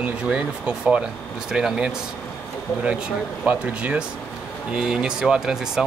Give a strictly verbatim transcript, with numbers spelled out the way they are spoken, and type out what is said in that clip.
No joelho, ficou fora dos treinamentos durante quatro dias e iniciou a transição.